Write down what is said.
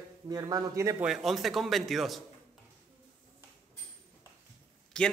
Mi hermano tiene pues 11,22. ¿Quién